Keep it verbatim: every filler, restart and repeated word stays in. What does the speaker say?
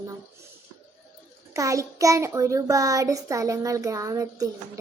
കളിക്കാൻ ഒരുപാട് സ്ഥലങ്ങൾ ഗ്രാമത്തിലുണ്ട്.